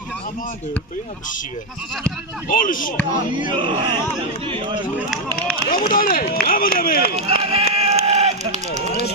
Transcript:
To ja siłę. Olsz! Brawo Darek! Brawo Darek!